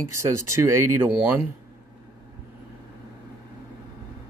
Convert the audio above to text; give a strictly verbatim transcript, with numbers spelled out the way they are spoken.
Says two eighty to one.